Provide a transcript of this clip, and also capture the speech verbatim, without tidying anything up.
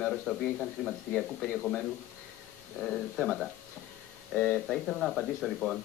Τα οποία είχαν χρηματιστηριακού περιεχομένου ε, θέματα. Ε, θα ήθελα να απαντήσω λοιπόν.